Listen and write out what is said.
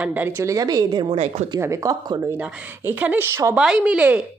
আন্ডারে চলে যাবে, এদের মনে হয় ক্ষতি হবে, কখনোই না। এখানে সবাই মিলে।